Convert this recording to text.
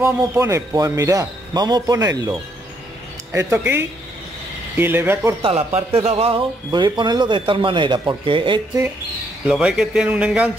Vamos a poner? Pues mirad, vamos a ponerlo esto aquí y le voy a cortar la parte de abajo. Voy a ponerlo de esta manera porque este, lo veis que tiene un enganche.